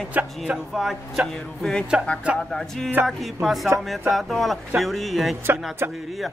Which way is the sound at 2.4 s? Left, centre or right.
Centre.